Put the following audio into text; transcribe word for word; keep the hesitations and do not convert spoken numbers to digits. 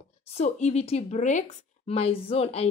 So if it breaks my zone, I